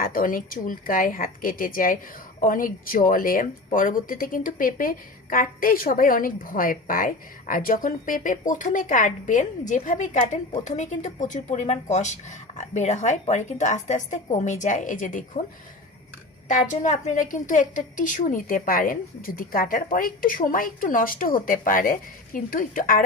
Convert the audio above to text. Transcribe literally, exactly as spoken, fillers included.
হাত অনেক চুলকায়, হাত কেটে যায়, অনেক জলে। পরবর্তীতে কিন্তু পেঁপে কাটতেই সবাই অনেক ভয় পায়। আর যখন পেঁপে প্রথমে কাটবেন, যেভাবে কাটেন প্রথমে কিন্তু প্রচুর পরিমাণ কষ বের হয়, পরে কিন্তু আস্তে আস্তে কমে যায়। এই যে দেখুন, তার জন্য আপনারা কিন্তু একটা টিস্যু নিতে পারেন। যদি কাটার পরে একটু সময় একটু নষ্ট হতে পারে, কিন্তু একটু।